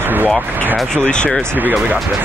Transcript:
Walk casually, Sharers. Here we go, we got this.